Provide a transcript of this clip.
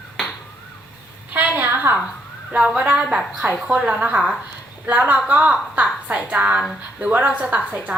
แค่นี้ค่ะ เราก็ได้แบบไข่ข้นแล้วนะคะ แล้วเราก็ตักใส่จาน หรือว่าเราจะตักใส่จาน